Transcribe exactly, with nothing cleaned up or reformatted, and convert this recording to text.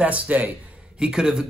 Best day. He could have.